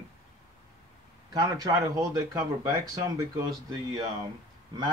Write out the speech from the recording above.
Kind of try to hold that cover back some because the